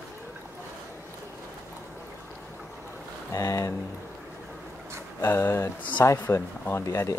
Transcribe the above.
And a siphon on the other